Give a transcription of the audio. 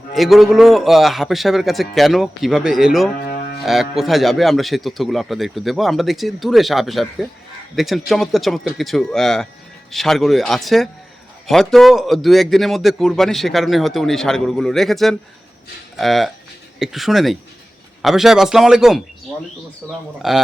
এই গরুগুলো হাফেজ সাহেবের কাছে কেন, কিভাবে এলো, কোথায় যাবে, আমরা সেই তথ্যগুলো আপনাদের একটু দেবো। আমরা দেখছি দূরে এসে হাফেজ সাহেবকে দেখছেন, চমৎকার চমৎকার কিছু ষাঁড় গরু আছে। হয়তো দু একদিনের মধ্যে কুরবানি, সে কারণে হয়তো উনি ষাঁড় গরুগুলো রেখেছেন। একটু শুনে নেই। হাফেজ সাহেব, আসসালামু আলাইকুম। ওয়ালাইকুম আসসালাম।